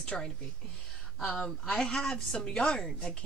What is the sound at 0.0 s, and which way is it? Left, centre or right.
Speech, left.